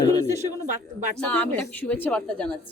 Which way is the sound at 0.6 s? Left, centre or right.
Right.